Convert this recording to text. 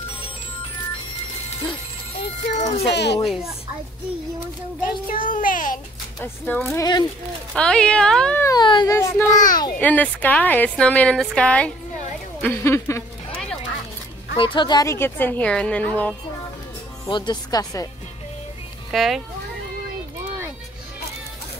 What was that noise? A snowman. A snowman? Oh yeah, the snowman in the sky. A snowman in the sky. No, I don't want. Wait till Daddy gets in here and then we'll discuss it. Okay? What do I want?